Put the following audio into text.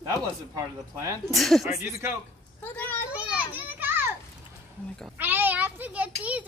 That wasn't part of the plan. All right, do the Coke. Hold on, do the Coke. Oh my god. I have to get these.